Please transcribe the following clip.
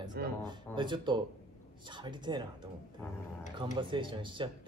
ですか。で、ちょっと喋りてえなと思って、 conversation しちゃって。